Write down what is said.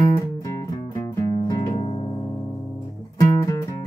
(no speech)